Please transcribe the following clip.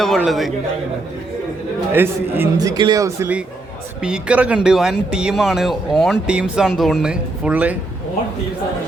ഉള്ളത് ഇഞ്ചിക്കിളി ഹൗസിൽ സ്പീക്കറൊക്കെ ഉണ്ട്. വൻ ടീമാണ്, ഓൺ ടീംസാണ് തോന്നുന്നു ഫുള്ള്.